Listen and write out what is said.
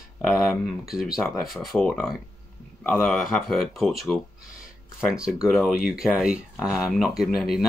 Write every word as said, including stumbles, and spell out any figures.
Um, 'cause he was out there for a fortnight. Although I have heard Portugal, thanks to good old U K, um, not giving any